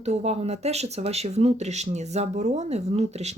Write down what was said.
Увагу на те, що це ваші внутрішні заборони, внутрішні.